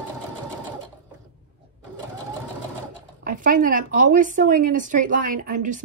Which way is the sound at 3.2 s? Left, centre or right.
Right.